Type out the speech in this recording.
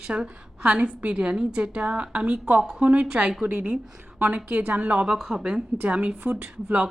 হানিফ বিরিয়ানি, যেটা আমি কখনোই ট্রাই করিনি। অনেকে জানলে অবাক হবেন যে আমি ফুড ভ্লগ।